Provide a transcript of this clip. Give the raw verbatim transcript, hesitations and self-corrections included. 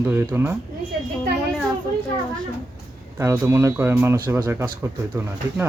হইতো না? মনে আছে তো অবশ্য। তারা তো মনে করে মানুষের বাসায় কাজ করতে হইতো না, ঠিক না?